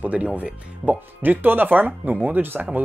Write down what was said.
Poderiam ver. Bom, de toda forma, no mundo de Sakamoto.